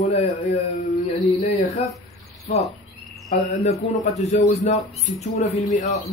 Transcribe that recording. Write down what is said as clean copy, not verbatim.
ولا يعني لا يخاف، فنكون قد تجاوزنا 60%.